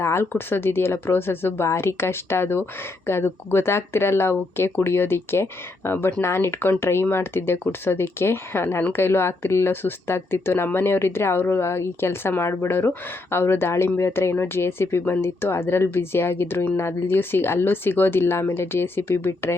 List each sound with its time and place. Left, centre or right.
0.0 s speech: left